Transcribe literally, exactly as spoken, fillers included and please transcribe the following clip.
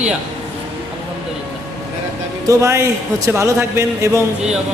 আলহামদুলিল্লাহ। তো ভাই হচ্ছে ভালো থাকবেন এবং জি।